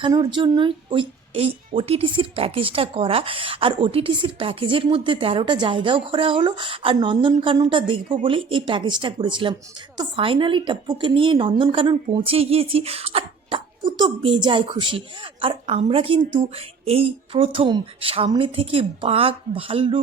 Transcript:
দেখানোর জন্যই এই ওটিটিসির প্যাকেজটা করা। আর ওটিটিসির প্যাকেজের মধ্যে 13টা জায়গাও ঘোরা হলো, আর নন্দনকাননটা দেখবো বলেই এই প্যাকেজটা করেছিলাম। তো ফাইনালি টাপ্পুকে নিয়ে নন্দনকানন পৌঁছে গিয়েছি, আর টাপ্পু তো বেজায় খুশি। আর আমরা কিন্তু এই প্রথম সামনে থেকে বাঘ, ভাল্লুক।